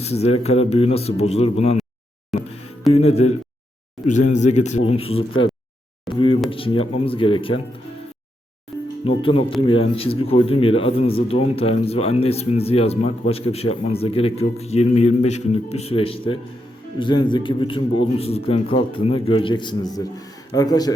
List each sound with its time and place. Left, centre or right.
0.0 s speech: left
2.3 s music: centre
2.9 s speech: left
9.6 s speech: left